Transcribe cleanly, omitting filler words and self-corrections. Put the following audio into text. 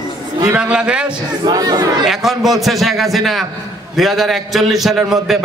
কি বাংলাদেশ? এখন বলছে শেখ হাসিনা 2041 সালের মধ্যে।